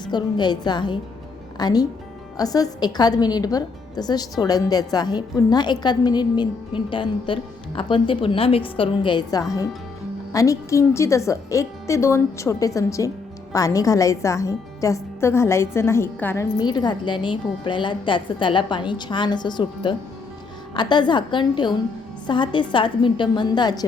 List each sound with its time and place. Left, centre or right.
0.0 s a woman's voice: centre